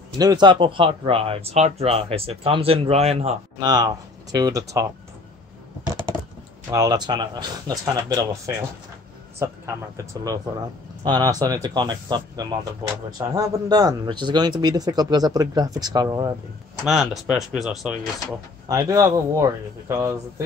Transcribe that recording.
New type of hard drives. Hard drives. It comes in dry and hot. Now, to the top. Well, that's kind of a bit of a fail. Set the camera a bit too low for that. And I also need to connect up the motherboard, which I haven't done, which is going to be difficult because I put a graphics card already. Man, the spare screws are so useful. I do have a worry because